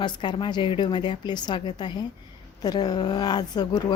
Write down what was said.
नमस्कार, माझ्या व्हिडिओमध्ये आपले स्वागत आहे. तर आज गुरुवार.